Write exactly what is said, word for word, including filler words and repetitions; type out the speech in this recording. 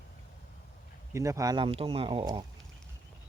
อินทผลัมต้องมาเอาออก